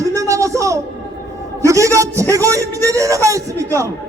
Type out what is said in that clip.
흘러나와서 여기가 최고인민회라가 했습니까?